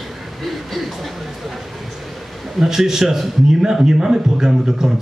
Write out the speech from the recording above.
Znaczy jeszcze raz, nie mamy programu do końca.